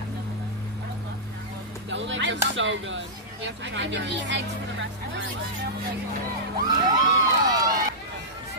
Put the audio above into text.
Deviled eggs are so good. You have to try I can eat eggs for the rest of my life.